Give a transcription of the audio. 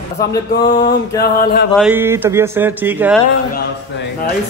अस्सलाम वालेकुम, क्या हाल है भाई? तबीयत से ठीक है? नाइस।